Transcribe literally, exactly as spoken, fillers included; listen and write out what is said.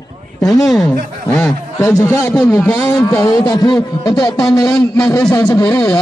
Demo. Nah, dan juga pembukaan dari tadi untuk pameran Mas Rizal sendiri ya.